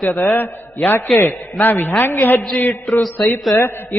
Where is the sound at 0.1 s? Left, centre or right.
Left.